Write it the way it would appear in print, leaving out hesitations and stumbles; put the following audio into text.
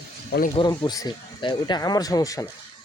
অনেক গরম পড়ছে, তাই ওটা আমার সমস্যা না।